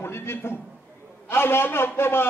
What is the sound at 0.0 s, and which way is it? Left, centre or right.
A man's voice, left.